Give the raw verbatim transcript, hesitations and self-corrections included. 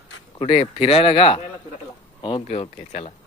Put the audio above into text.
कुठे फिरायला का? ओके ओके, चला.